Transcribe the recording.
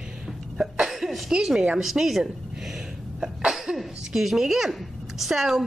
Excuse me, I'm sneezing. Excuse me again. So